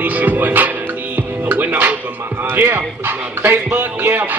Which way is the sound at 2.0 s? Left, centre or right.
Right.